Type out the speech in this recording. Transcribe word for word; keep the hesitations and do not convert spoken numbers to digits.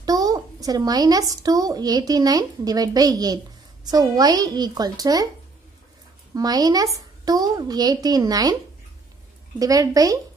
Two, sorry, minus two eighty nine divide by eight. So y equal to minus two eighty nine divide by.